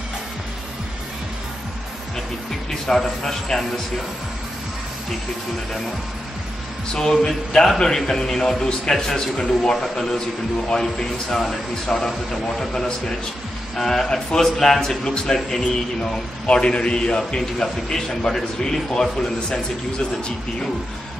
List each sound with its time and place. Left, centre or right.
2.9 s speech: centre
6.9 s a man's voice: centre